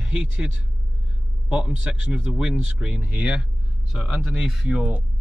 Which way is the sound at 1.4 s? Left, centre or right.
Centre.